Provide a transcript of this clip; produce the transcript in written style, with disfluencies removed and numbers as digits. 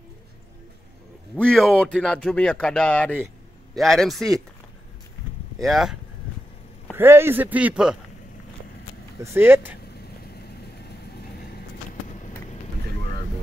We out inna Jamaica, daddy. Yeah, dem see it. Yeah. Crazy people. You see it?